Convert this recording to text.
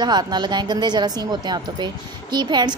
हाथ ना लगाएं, गंदे जरासीम होते हैं हाथों पे। Keep hands.